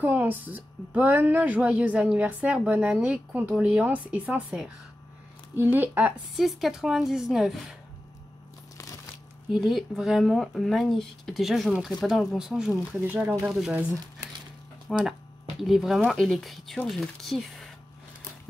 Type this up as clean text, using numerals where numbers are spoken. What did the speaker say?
Vacances bonnes, joyeux anniversaire, bonne année, condoléances et sincères. Il est à 6,99 €. Il est vraiment magnifique. Déjà, je ne le montrais pas dans le bon sens, je le montrais déjà à l'envers de base. Voilà. Il est vraiment... Et l'écriture, je kiffe.